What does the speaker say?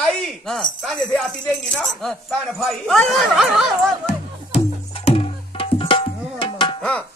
आई। हां। तां जैसे आती देंगी ना, हां। तां फाई। ओए, ओए, ओए, ओए, ओए। हां।